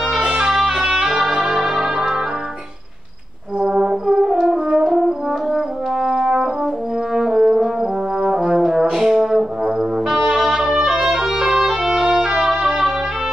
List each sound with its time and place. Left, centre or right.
0.4 s music: centre
3.8 s brass instrument: centre
6.0 s brass instrument: centre
11.6 s music: centre